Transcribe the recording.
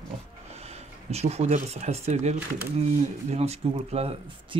نشوفوا دابا الصفحة 6، قال لك les lenticule plastiques.